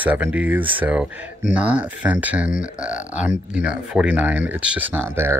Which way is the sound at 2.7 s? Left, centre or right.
Centre.